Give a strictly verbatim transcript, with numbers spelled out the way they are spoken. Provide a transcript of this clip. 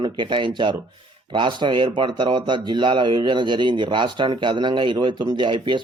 కేటాయించారు. రాష్ట్రం ఏర్పాటు తర్వాత జిల్లాల విభజన జరిగింది. రాష్ట్రానికి అదనంగా ఇరవై తొమ్మిది ఐపీఎస్.